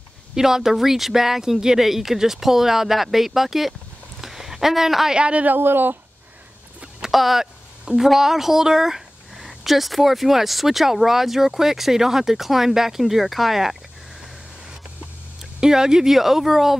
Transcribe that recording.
You don't have to reach back and get it. You could just pull it out of that bait bucket. And then I added a little rod holder just for if you want to switch out rods real quick so you don't have to climb back into your kayak. Here, I'll give you an overall